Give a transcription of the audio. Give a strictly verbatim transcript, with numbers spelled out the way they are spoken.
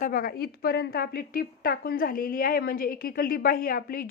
आता बघा, इथपर्यंत आपली टीप टाकून झालेली आहे, म्हणजे एकीकडली बाही आपली.